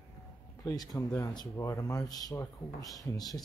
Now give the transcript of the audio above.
Please come down to Ryder Motorcycles in City.